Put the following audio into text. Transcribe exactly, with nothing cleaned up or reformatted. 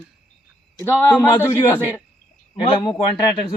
એ તો હવે તું અમને તો શી મજૂરીઓ છે ખબર. એટલે હું કોન્ટ્રાક્ટર છું.